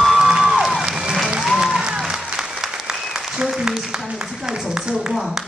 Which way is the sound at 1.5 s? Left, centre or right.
Centre.